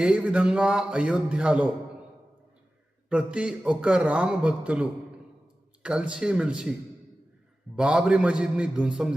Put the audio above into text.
ఏ విధంగా అయోధ్యలో ప్రతి ఒక్క రామ భక్తులు కలిసిమెలిసి బాబ్రీ మస్జిద్ని ధ్వంసం.